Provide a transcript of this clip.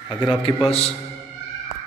अगर आपके पास।